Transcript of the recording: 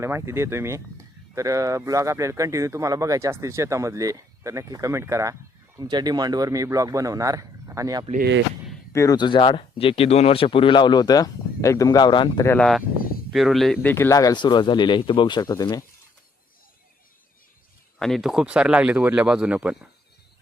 माहिती देतोय मी. तर ब्लॉग आपल्याला कंटिन्यू तुम्हाला बघायचे असतील शेतामधले तर नक्की कमेंट करा. तुमच्या डिमांडवर मी ब्लॉग बनवणार. आणि आपले हे पेरूचं झाड जे की 2 वर्षापूर्वी लावलं होतं एकदम गावरान, तर याला पेरू देखील लागायला सुरुवात झालेली आहे. इथं बघू शकता तुम्ही. आणि इथं खूप सारे लागलेत वरल्या बाजूनं पण.